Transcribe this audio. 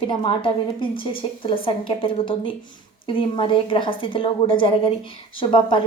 మాట వినిపించే శక్తుల సంఖ్య పెరుగుతుంది. ఇది మరే గ్రహస్థితిలో కూడా జరగని శుభ.